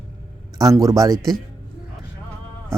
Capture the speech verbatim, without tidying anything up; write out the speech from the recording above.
আঙ্গুর বাড়িতে।